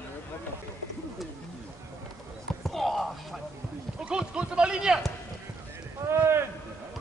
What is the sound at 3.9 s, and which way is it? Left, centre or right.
Speech, centre.